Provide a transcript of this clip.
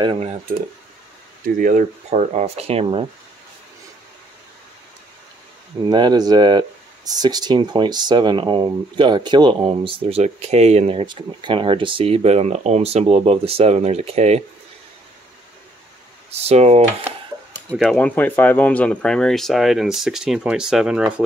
I'm gonna have to do the other part off camera. And that is at 16.7 kiloohms. There's a K in there. It's kind of hard to see, but on the ohm symbol above the 7, there's a K. So we got 1.5 ohms on the primary side and 16.7 roughly.